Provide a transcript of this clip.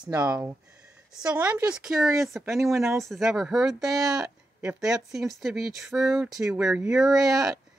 Snow. So I'm just curious if anyone else has ever heard that, if that seems to be true to where you're at.